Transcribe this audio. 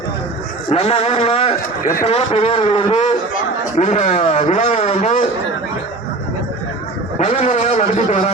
நம்ம ஊர்ல எத்தனையோ பெரியவர்கள் வந்து இந்த விழாவை வந்து நல்ல முறையாக நடத்திட்டு வராங்க.